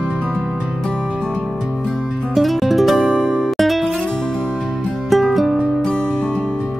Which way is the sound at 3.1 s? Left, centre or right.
Centre.